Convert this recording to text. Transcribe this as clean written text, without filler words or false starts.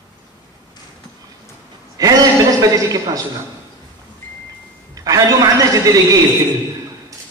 هذا بالنسبة les équipes nationales. إحنا اليوم ما عندناش des délégués في.